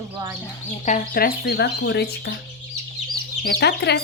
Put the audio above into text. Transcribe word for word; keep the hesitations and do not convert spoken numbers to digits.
Яка красива курочка. Яка красива.